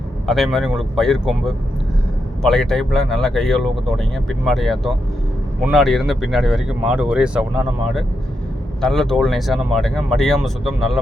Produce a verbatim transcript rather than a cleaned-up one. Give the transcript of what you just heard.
அதே மாதிரி உங்களுக்கு பயிர் கொம்பு பழைய டைப்பில் நல்லா கையால் ஊக்கத்தோடைங்க. பின்மாடு ஏற்றம், முன்னாடி இருந்து பின்னாடி வரைக்கும் மாடு ஒரே சவுண்டான மாடு, நல்ல தோல் நைஸான மாடுங்க. மடியாமல் சுத்தம் நல்ல.